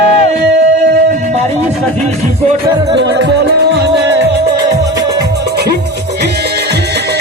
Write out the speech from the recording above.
મારી સધી શિકોતર બોલો.